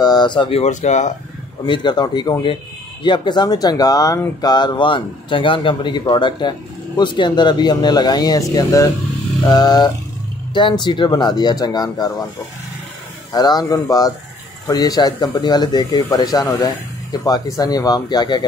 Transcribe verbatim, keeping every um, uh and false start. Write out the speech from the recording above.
सब व्यूवर्स का उम्मीद करता हूँ ठीक होंगे। ये आपके सामने चंगान कारवान, चंगान कंपनी की प्रोडक्ट है, उसके अंदर अभी हमने लगाई है। इसके अंदर टेन सीटर बना दिया चंगान कारवान को। हैरान कुन बात, और ये शायद कंपनी वाले देख के भी परेशान हो जाएं कि पाकिस्तानी अवाम क्या क्या।